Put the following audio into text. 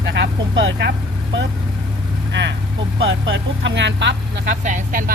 นะครับ ปุ่มเปิดครับปึ๊บ ปุ่มเปิดเปิดปุ๊บทำงานปั๊บนะครับ แสง standby.